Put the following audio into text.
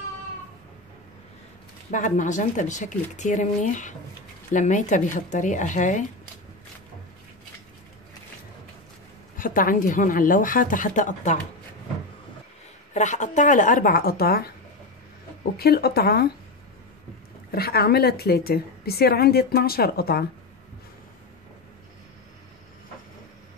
بعد ما عجنتها بشكل كتير منيح لميتها بهالطريقة هاي، بحطها عندي هون على اللوحة حتى اقطعها. رح اقطعها لأربع قطع، وكل قطعة رح اعملها 3، بصير عندي 12 قطعة.